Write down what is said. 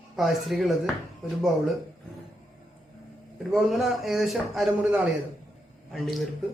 പായസത്തിലേക്കുള്ളത് ഒരു ബൗള് എന്ന് പറഞ്ഞാൽ ഏകദേശം അരമുറി നാളികേരം, അണ്ടിപ്പരിപ്പ്.